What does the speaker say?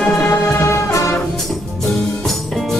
(no speech)